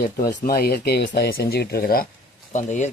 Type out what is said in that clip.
8 வருஷமாக இயற்கை விவசாயம் செஞ்சுக்கிட்டு இருக்கிறோம். இப்போ அந்த இயற்கை